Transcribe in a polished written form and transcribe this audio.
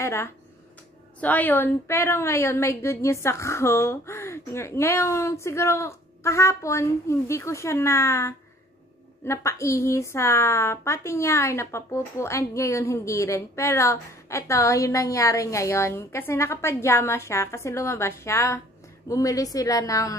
Pera. So, ayun. Pero ngayon, may good news ako. Ngayon, siguro kahapon, hindi ko siya napaihi sa pati niya or napapupo, and ngayon hindi rin. Pero, eto, yung nangyari ngayon. Kasi nakapajama siya, kasi lumabas siya. Bumili sila ng